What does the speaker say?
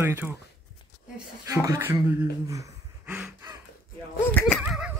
Çabuk. Şok içindeyim.